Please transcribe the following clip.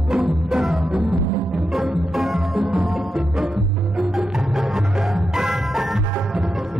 (no speech)